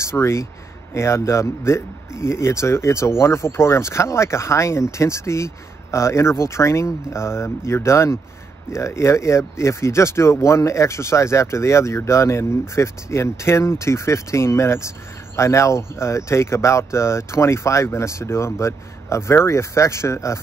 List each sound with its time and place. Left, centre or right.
0.0 s speech: left